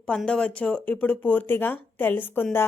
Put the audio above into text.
పొందవచ్చో ఇప్పుడు పూర్తిగా తెలుసుకుందాం.